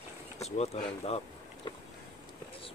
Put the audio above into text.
It's water and up.